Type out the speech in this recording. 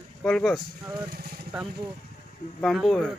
কলগছ। और bamboo. Bamboo है।